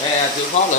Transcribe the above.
Chịu khó.